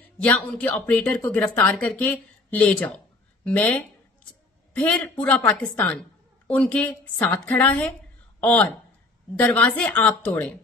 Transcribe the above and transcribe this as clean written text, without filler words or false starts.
या उनके ऑपरेटर को गिरफ्तार करके ले जाओ। मैं फिर पूरा पाकिस्तान उनके साथ खड़ा है और दरवाजे आप तोड़ें।